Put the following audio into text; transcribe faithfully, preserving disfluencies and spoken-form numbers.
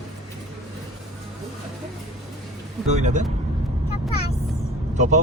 Oynadı. Topaç. Topa.